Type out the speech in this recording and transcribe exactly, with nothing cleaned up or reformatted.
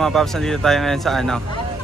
Mga paps, nandito tayo ngayon sa ano,